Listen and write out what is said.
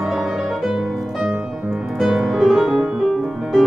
(no speech)